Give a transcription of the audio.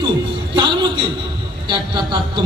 তার মধ্যে একটা তারতম্য।